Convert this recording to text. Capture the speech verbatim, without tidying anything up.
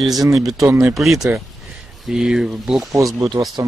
Привезены бетонные плиты, и блокпост будет восстановлен.